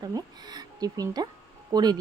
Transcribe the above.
আমি টিফিনটা করে দিই।